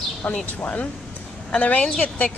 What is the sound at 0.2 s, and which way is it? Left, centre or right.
Speech, left.